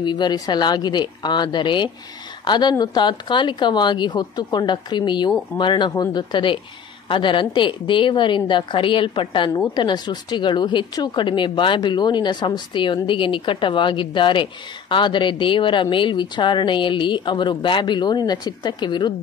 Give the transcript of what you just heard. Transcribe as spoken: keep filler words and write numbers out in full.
ವಿವರಿಸಲಾಗಿದೆ. ಆದರೆ ಅದನ್ನು ತಾತ್ಕಾಲಿಕವಾಗಿ ಹೊತ್ತುಕೊಂಡ ಕ್ರಿಮಿಯು ಮರಣ ಹೊಂದುತ್ತದೆ. ಅದರಂತೆ ದೇವರಿಂದ ಕರೆಯಲ್ಪಟ್ಟ ನೂತನ ಸೃಷ್ಟಿಗಳು ಹೆಚ್ಚು ಕಡಿಮೆ ಬ್ಯಾಬಿಲೋನಿನ ಸಂಸ್ಥೆಯೊಂದಿಗೆ ನಿಕಟವಾಗಿದ್ದಾರೆ. ಆದರೆ ದೇವರ ಮೇಲ್ವಿಚಾರಣೆಯಲ್ಲಿ ಅವರು ಬ್ಯಾಬಿಲೋನಿನ ಚಿತ್ತಕ್ಕೆ ವಿರುದ್ಧ.